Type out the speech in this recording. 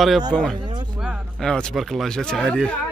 يا با. ايوا تبارك الله جات عالية.